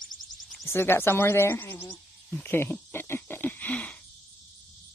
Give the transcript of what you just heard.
Still got some more there? Mm-hmm. Okay.